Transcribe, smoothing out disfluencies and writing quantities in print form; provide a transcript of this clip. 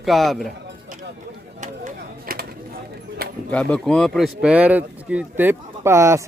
Cabra. O cabra compra, espera que tempo passa.